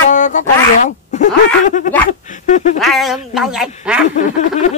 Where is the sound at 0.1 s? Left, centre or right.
Left.